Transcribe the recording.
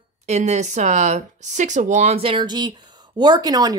in this Six of Wands energy, working on